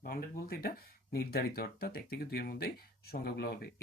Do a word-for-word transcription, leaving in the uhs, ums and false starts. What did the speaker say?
Bounded বলতে এটা নির্ধারিত, অর্থাৎ এক থেকে দুইয়ের মধ্যেই সংখ্যাগুলো হবে।